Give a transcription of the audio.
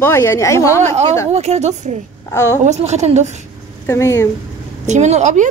يعني أيوه عمل كده. هو كده ضفر. هو اسمه خاتم ضفر. تمام. في منه الأبيض.